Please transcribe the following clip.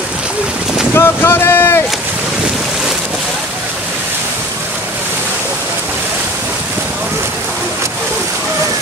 Let's go, Cody!